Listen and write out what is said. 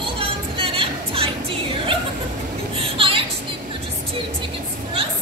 Hold on to that appetite, dear. I actually purchased 2 tickets for us.